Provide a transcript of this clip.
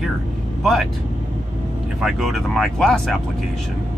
Here. But if I go to the MyGlass application,